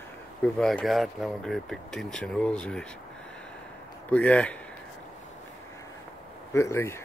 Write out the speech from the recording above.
With my garden, having great big dints and holes in it. But yeah, literally.